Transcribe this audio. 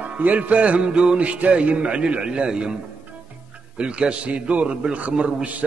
يا الفاهم دون شتايم على العلايم، الكاس يدور بالخمر.